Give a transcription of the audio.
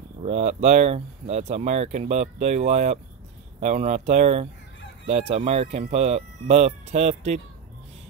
Right there, that's American Buff Dewlap. That one right there, that's American Buff Tufted.